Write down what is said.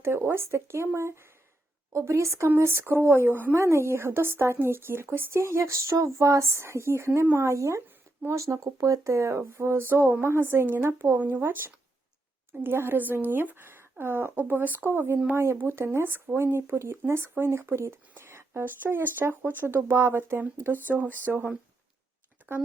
Ось такими обрізками з крою. В мене їх в достатній кількості. Якщо у вас їх немає, можна купити в зоомагазині наповнювач для гризунів. Обов'язково він має бути не з хвойних порід. Що я ще хочу додати до цього всього?